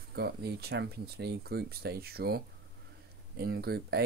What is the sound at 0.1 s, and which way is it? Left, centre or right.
Speech, right.